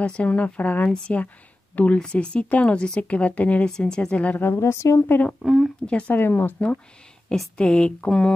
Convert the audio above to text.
Va a ser una fragancia dulcecita, nos dice que va a tener esencias de larga duración, pero ya sabemos, ¿no? Como